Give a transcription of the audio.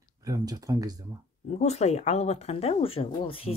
Прям жатқан кезде ма? Осылай алып жатқанда уже ол.